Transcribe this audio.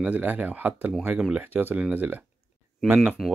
النادي الأهلي أو حتى المهاجم الاحتياطي للنادي الأهلي. أتمنى في.